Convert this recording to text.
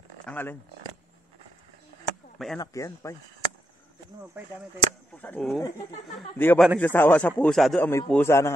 Ang alin? May anak yan, pay. Tignan mo, pay, dami tayo pusa. Oo. Hindi ka ba nagsasawa sa pusa doon? Ah, may pusa na.